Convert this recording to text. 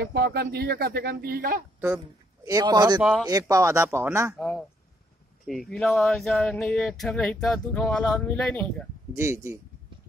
एक पाव कन दी कते कन दी का? तो एक पाव दे, एक पाव आधा पाव ना। हाँ। ठीक। पीला वाला नहीं एक ठन रही था, दूध वाला मिला ही नहीं का। जी जी।